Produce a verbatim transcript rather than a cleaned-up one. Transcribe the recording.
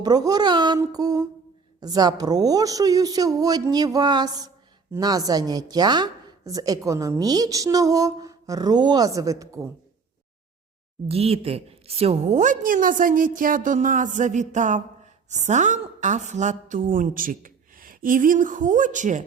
Доброго ранку! Запрошую сьогодні вас на заняття з економічного розвитку. Діти, сьогодні на заняття до нас завітав сам Афлатунчик. І він хоче